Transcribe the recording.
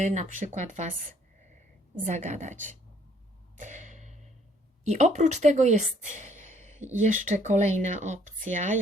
Na przykład Was zagadać. I oprócz tego jest jeszcze kolejna opcja.